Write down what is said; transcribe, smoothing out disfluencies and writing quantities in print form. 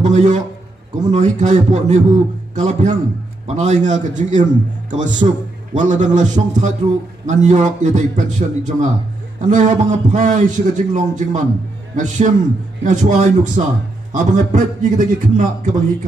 Bangayo kumuno hikai po nehu kalabyang panai nga ka jing im ka basuk wala dang la song thatu ngan yo ye dei pension i jonga anai ha banga phai shi ka jing long jing man nga shim nga chuai nuksa ha banga pret yi ka ki khna ka bang.